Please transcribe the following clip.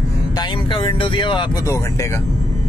Time का window दिया हुआ आपको 2 घंटे का।